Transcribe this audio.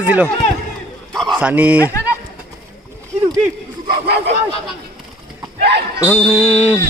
দিল সানি।